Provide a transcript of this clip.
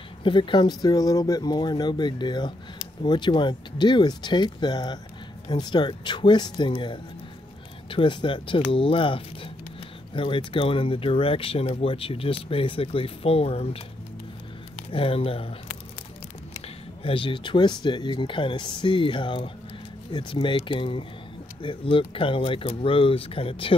If it comes through a little bit more, no big deal. But what you want to do is take that and start twisting it. Twist that to the left. That way it's going in the direction of what you just basically formed. And as you twist it, you can kind of see how it's making it look kind of like a rose kind of tilted.